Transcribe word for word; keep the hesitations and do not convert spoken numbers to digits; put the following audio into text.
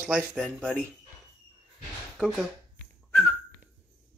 Life been, buddy? Coco.